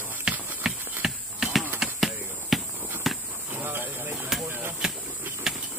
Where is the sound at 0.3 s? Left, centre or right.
Centre.